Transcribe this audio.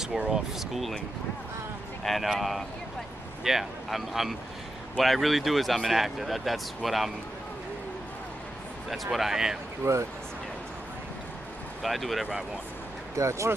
Swore off schooling, and yeah, I'm. What I really do is I'm an actor. That's what I am. Right. Yeah. But I do whatever I want. Gotcha.